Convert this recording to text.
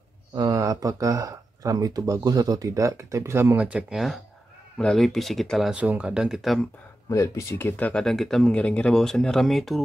Apakah RAM itu bagus atau tidak, kita bisa mengeceknya melalui PC kita langsung. Kadang kita melihat PC kita, kadang kita mengira-ngira bahwasannya RAM itu